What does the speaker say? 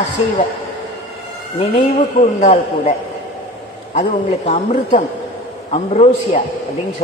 அசைவ நினைவு கூர்ந்தால் கூட அது உங்களுக்கு அமிர்தம், அம்ப்ரோசியா அப்படின்னு.